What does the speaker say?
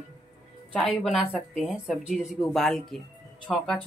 चाय भी बना सकते हैं, सब्जी जैसे कि उबाल के छौंका।